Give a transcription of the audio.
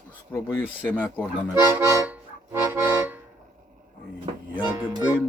Спробую з цими акордами. Якби.